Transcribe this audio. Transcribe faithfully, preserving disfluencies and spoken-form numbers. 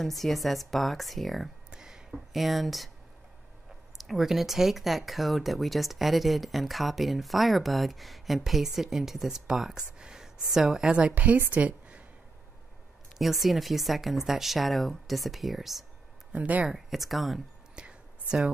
C S S box here, and we're going to take that code that we just edited and copied in Firebug and paste it into this box. So as I paste it, you'll see in a few seconds that shadow disappears. And there, it's gone. So